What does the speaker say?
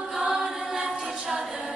Gone and left each other.